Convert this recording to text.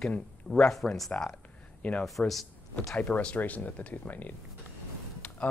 Can reference that, for the type of restoration that the tooth might need.